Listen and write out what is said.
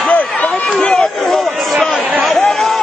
Fight for your underhooks.